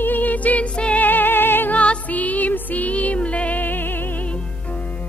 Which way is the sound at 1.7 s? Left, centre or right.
Left.